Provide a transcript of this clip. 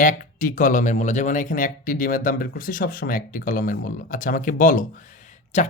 একটি কলমের মূল্য। যেমন এখানে একটি ডিমের দাম বের করছি, সবসময় একটি কলমের মূল্য। আচ্ছা, আমাকে বলো।